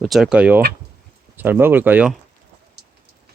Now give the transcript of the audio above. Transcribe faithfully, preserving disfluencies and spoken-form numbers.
어쩔까요? 잘 먹을까요?